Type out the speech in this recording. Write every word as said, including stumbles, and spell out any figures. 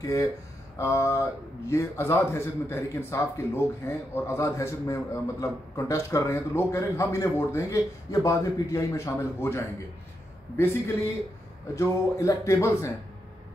कि ये आज़ाद हैसियत में तहरीक इंसाफ के लोग हैं और आज़ाद हैसियत में आ, मतलब कंटेस्ट कर रहे हैं, तो लोग कह रहे हैं हम इन्हें वोट देंगे, ये बाद में P T I में शामिल हो जाएंगे। बेसिकली जो इलेक्टेबल्स हैं।